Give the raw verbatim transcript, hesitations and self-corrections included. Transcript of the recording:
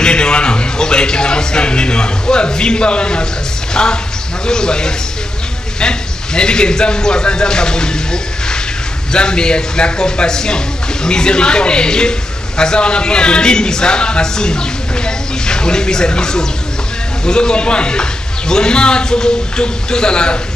Monene wana oyo bayeki na mwasi na monene wana. Oyo avimba wana kasi. Ah. Nazoloba ye ti nayebi ke Nzambe oyo aza Nzambe ya bolingo, Nzambe ya la compassion, miséricorde. Dieu aza wana mpona kolimbisa masumu, kolimbisa biso. Ozo comprendre? Vraiment, faut tozala.